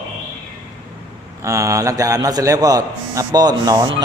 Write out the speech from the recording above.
หลังจากอาบน้ำเสร็จแล้วก็มาป้อนหนอน